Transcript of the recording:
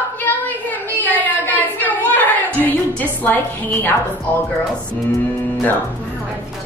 Yelling at me. Yeah, guys, you're worse. Do you dislike hanging out with all girls? No. Wow.